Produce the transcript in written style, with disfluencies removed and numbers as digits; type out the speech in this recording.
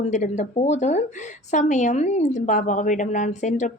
கொண்டிருந்த போது சமயம் பாபாவிடம் நான் சென்ற.